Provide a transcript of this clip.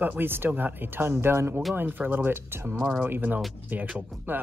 But we still got a ton done. We'll go in for a little bit tomorrow, even though the actual